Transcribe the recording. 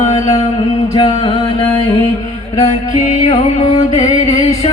সালাম জানাই, রাখিও মোদের।